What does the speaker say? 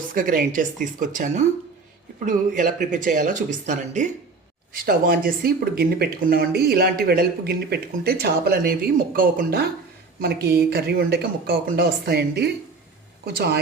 Grind చేసి తీసుకొచ్చాను. ఇప్పుడు ఎలా ప్రిపేర్ చేయాలో చూపిస్తానండి. స్టవ్ ఆన్ చేసి ఇప్పుడు గిన్నె పెట్టుకున్నామండి. ఇలాంటి వెడల్పు గిన్నె పెట్టుకుంటే చేపలు అనేవి ముక్క అవ్వకుండా మనకి కర్రీ వండాక ముక్క అవ్వకుండా వస్తాయండి. కొంచెం.